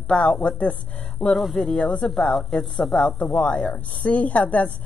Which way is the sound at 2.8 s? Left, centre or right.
Centre.